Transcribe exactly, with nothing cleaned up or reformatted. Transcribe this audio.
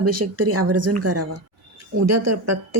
अभिषेक तरी आवर्जून करावा. उद्या तर प्रत्येक.